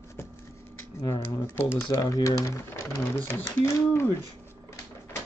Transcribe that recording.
All right, I'm going to pull this out here. Oh, this is huge.